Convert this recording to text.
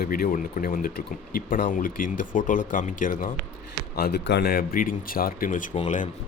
Video ஒன்றுக்குன்னே வந்துட்டுருக்கும். இப்போ நான் உங்களுக்கு இந்த ஃபோட்டோவில் காமிக்கிறது தான் அதுக்கான ப்ரீடிங் சார்ட்டுன்னு வச்சுக்கோங்களேன்.